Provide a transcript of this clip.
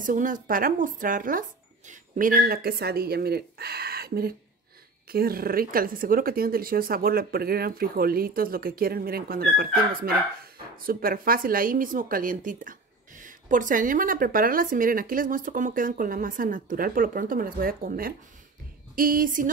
Unas para mostrarlas. Miren la quesadilla, miren. Ay, miren, qué rica. Les aseguro que tiene un delicioso sabor. Le ponen frijolitos, lo que quieran. Miren cuando la partimos, miren. Súper fácil, ahí mismo calientita. Por si animan a prepararlas, y miren, aquí les muestro cómo quedan con la masa natural. Por lo pronto me las voy a comer. Y si no